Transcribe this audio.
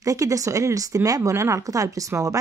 ده كده سؤال الاستماع بناء على القطعة اللي بتسمعوها.